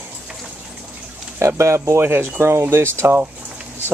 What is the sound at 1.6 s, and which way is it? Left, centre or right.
Speech, right.